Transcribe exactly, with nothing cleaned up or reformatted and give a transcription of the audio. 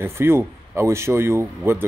A few, I will show you what the